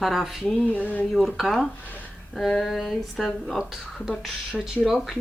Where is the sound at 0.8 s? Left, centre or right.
Left.